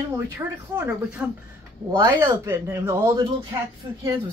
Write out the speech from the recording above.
When we turn a corner, we come wide open, and all the little cat food cans.